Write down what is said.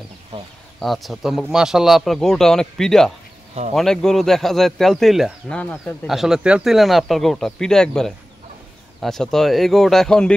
হ্যাঁ। আচ্ছা, তো মাশাআল্লাহ আপনার গরুটা অনেক পিডা। হ্যাঁ। অনেক গরু দেখা যায় তেল তেলা। না না, তেল তেলা। আসলে তেল তেলা না, আপনার গরুটা পিডা একবারে। আচ্ছা, তো এই গরুটা এখন